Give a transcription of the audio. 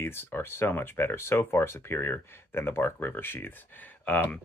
Are so much better, so far superior than the Bark River sheaths.